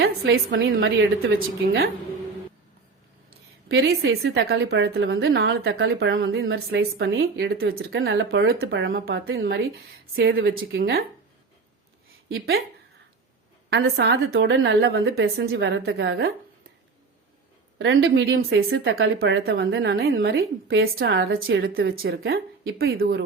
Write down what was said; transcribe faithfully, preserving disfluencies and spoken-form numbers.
Slice பண்ணி இந்த மாதிரி எடுத்து வச்சுக்கோங்க. பெரிய சைஸு தக்காளி பழத்தில் வந்து நாலு தக்காளி பழம் வந்து இந்த மாதிரி ஸ்லைஸ் பண்ணி எடுத்து வச்சிருக்கேன். நல்லா பழுத்து பழமாக பார்த்து இந்த மாதிரி சேர்த்து வச்சுக்கோங்க. இப்போ அந்த சாதத்தோடு நல்லா வந்து பிசைஞ்சு வர்றதுக்காக ரெண்டு மீடியம் சைஸு தக்காளி பழத்தை வந்து நான் இந்த மாதிரி பேஸ்ட்டாக அரைச்சி எடுத்து வச்சிருக்கேன். இப்போ இது ஒரு